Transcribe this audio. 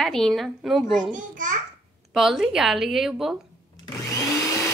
Margarina no bolo. Pode ligar, liguei o bolo.